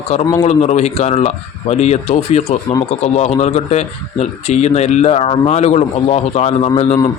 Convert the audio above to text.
കർമ്മങ്ങളും നിർവഹിക്കാനുള്ള വലിയ തൗഫീഖ് നമുക്കൊക്കെ അള്ളാഹു നൽകട്ടെ. ചെയ്യുന്ന എല്ലാ അമാലുകളും അള്ളാഹു തആല നമ്മിൽ നിന്നും.